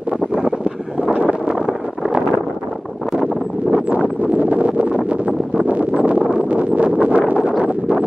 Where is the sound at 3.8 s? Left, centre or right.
Right.